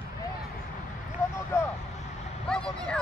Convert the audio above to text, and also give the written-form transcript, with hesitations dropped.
Druga noga! Brawo, Michał!